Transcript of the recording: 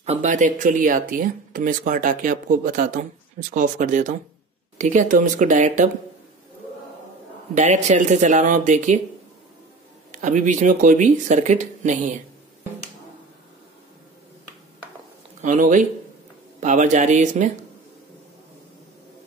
अब बात एक्चुअली आती है, तो मैं इसको हटा के आपको बताता हूँ, इसको ऑफ कर देता हूँ। ठीक है, तो हम इसको डायरेक्ट सेल से चला रहा हूँ। आप देखिए अभी बीच में कोई भी सर्किट नहीं है। ऑन हो गई, पावर जा रही है इसमें।